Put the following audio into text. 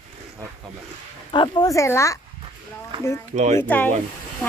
ครับ ทำละ อ๋อ ปูเสร็จละ รอ ดีใจ หนึ่งวัน